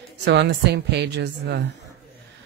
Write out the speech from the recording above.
So on the same page as the